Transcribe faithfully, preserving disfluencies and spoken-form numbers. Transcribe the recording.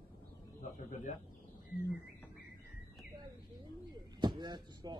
Does that feel good, yeah? Yeah, to start.